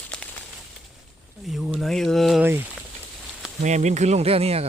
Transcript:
อยู่ไหนเอ่ย แม่บินขึ้นลงแถวนี้ครับ